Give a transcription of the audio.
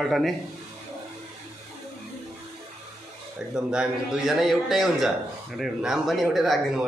पल्टने। एकदम दामी छ, दुईजना एउटै हुन्छ, नाम पनि एउटै राखिदिनु।